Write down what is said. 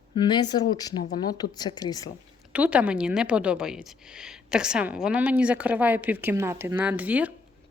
Незручно воно тут, це крісло. Тут мені не подобається. Так само, воно мені закриває півкімнати на двір.